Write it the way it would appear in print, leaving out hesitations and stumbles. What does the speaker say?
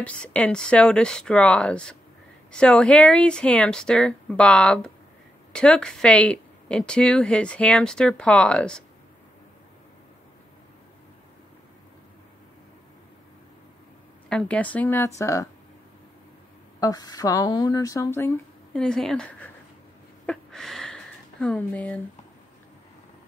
And soda straws. So Harry's hamster, Bob, took fate into his hamster paws. I'm guessing that's a phone or something in his hand. Oh man.